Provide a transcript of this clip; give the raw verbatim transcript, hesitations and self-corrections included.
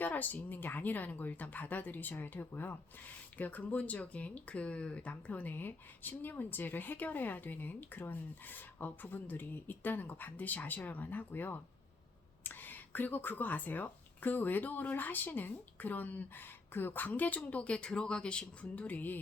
해결할 수 있는 게 아니라는 걸 일단 받아들이셔야 되고요. 그러니까 근본적인 그 남편의 심리 문제를 해결해야 되는 그런 어, 부분들이 있다는 거 반드시 아셔야만 하고요. 그리고 그거 아세요? 그 외도를 하시는 그런 그 관계 중독에 들어가 계신 분들이.